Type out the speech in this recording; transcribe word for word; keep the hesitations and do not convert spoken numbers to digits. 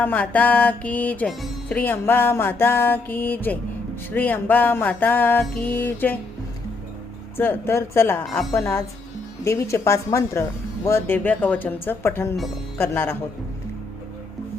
माता की जय. श्री अंबा माता की जय. श्री अंबा माता की जय. च तर चला, आपण आज देवीचे पाच मंत्र व देव्या कवचमचं पठण करणार आहोत.